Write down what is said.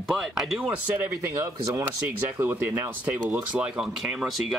But I do want to set everything up because I want to see exactly what the announce table looks like on camera so you guys